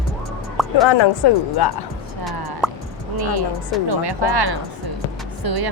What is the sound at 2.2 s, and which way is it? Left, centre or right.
Music, centre.